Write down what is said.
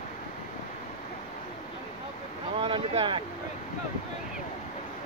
Come on, on your back.